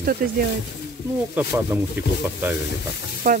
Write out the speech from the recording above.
Что-то сделать? Ну, окна по одному стеклу поставили так.